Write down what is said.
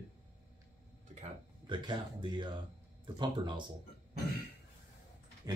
The cap. The cap, the pumper nozzle. And